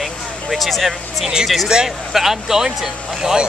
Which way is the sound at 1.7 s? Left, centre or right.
Centre.